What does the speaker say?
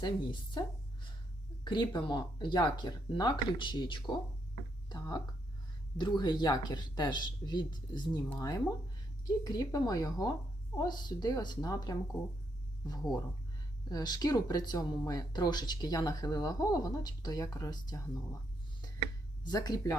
Це місце. Кріпимо якір на ключичку. Так. Другий якір теж відзнімаємо і кріпимо його ось сюди, ось в напрямку вгору. Шкіру при цьому ми трошечки, я нахилила голову, начебто як розтягнула. Закріпляємо.